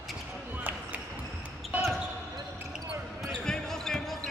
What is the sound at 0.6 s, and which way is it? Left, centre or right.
Basketball bounce, right.